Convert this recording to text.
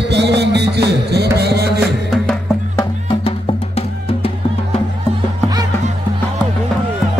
पहलवान नीचे, चलो पहलवान जी।